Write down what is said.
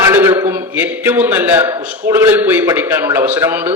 ആളുകൾക്കും ഏറ്റവും നല്ല സ്കൂളുകളിൽ പോയി പഠിക്കാനുള്ള അവസരമുണ്ട്.